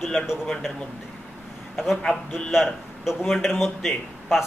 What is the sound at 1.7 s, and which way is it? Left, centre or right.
Speech, centre.